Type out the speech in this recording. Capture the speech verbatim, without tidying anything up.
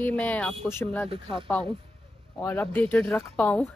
मैं आपको शिमला दिखा पाऊँ और अपडेटेड रख पाऊँ।